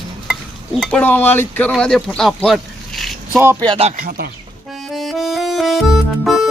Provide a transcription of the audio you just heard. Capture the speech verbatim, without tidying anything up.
ઉપડવા વાળી જ કરવા દે ફટાફટ, સો પેડા ખાતા.